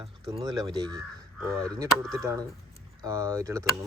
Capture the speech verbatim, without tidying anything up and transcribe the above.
തിന്നുന്നില്ല മര്യാദയ്ക്ക്. അപ്പോൾ അരിഞ്ഞിട്ട് കൊടുത്തിട്ടാണ് ഇവറ്റകൾ തിന്നുന്നത്.